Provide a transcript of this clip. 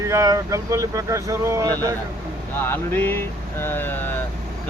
ಈಗ ಕಲ್ಪಲ್ಲಿ ಪ್ರಕಾಶ್ ಅವರು ಆಲ್ರೆಡಿ.